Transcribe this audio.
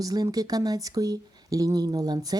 Злинки канадської, лінійно-ланцетної.